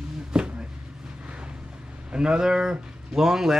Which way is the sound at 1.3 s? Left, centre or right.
Right.